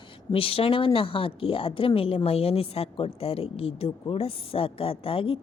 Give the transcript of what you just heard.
ಮಿಶ್ರಣವನ್ನು ಹಾಕಿ ಅದರ ಮೇಲೆ ಮಯೋನೀಸ್ ಹಾಕಿಕೊಡ್ತಾರೆ. ಇದು ಕೂಡ ಸಖತ್ತಾಗಿ.